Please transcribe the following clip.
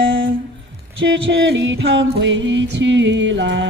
迟迟李唐归去来。